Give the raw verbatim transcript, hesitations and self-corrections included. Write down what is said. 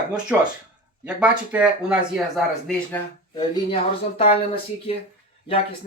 Ну що ж, як бачите, у нас є зараз нижня е, лінія горизонтальна, наскільки якісна.